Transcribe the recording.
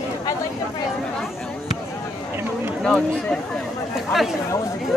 No, just say it. Obviously, no one's.